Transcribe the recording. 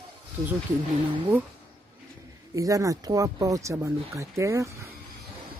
Tozokende nango, eza na trois portes ya balocataire.